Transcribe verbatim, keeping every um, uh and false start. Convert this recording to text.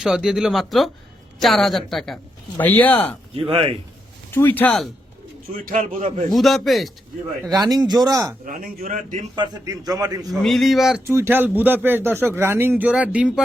দিয়ে দিল মাত্র চার হাজার টাকা। ভাইয়া। জি ভাই। চুইঠাল। চুইঠাল বুদাপেস্ট। বুদাপেস্ট। জি ভাই। রানিং জোড়া। রানিং জোড়া, ডিম পারছে, ডিম জমা ডিম সহ। মিলিবার চুইঠাল বুদাপেস্ট দর্শক, রানিং জোড়া, ডিম।